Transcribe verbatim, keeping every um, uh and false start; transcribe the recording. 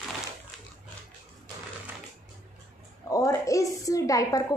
और इस डायपर को।